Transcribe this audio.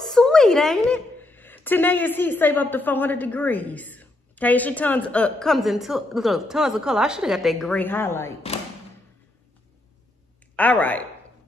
Sweet, ain't it? Tenacious heat safe up to 400 degrees. Okay, she comes in tons of color. I should have got that gray highlight. All right.